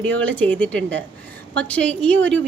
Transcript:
വീഡിയോകൾ ചെയ്തിട്ടുണ്ട്. പക്ഷേ ഈ ഒരു